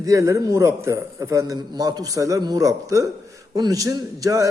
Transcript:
Diğerleri muğraptı. Efendim matuf sayılar muğraptı. Onun için.